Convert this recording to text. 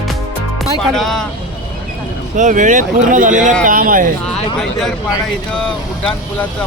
Sir, वेळेत पूर्ण झालेलं काम आहे. भाईंदरपाडा इथं उड्डाण पुलाचं.